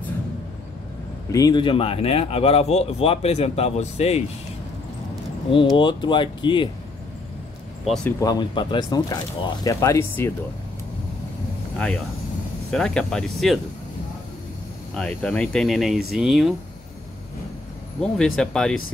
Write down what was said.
Lindo demais, né? Agora vou apresentar a vocês um outro aqui. Posso empurrar muito para trás, senão cai. Ó, que é parecido. Aí, ó. Será que é parecido? Aí também tem nenenzinho. Vamos ver se é parecido.